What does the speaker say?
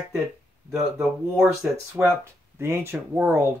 That the wars that swept the ancient world.